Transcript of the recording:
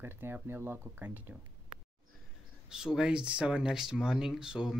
करते हैं अपने व्लॉग को continue. So guys, this our next morning. So.